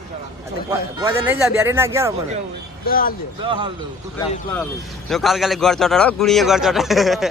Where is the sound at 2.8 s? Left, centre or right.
Left.